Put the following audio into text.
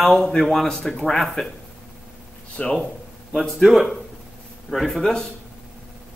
Now they want us to graph it. So let's do it. You ready for this?